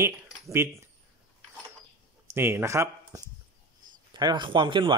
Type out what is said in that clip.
ปิด นี่นะครับ ใช้ความเคลื่อนไหว